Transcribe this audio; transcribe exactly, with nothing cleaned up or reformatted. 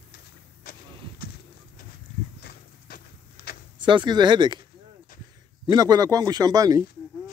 Sasa sikiza headache. Mimi nakwenda kwangu shambani.